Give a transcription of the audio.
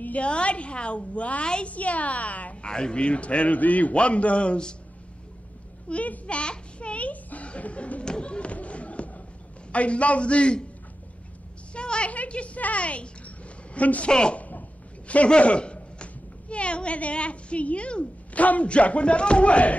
Lord, how wise you are. I will tell thee wonders. With that face? I love thee. So I heard you say. And so, farewell. Fair weather after you. Come, Jaquenetta, away.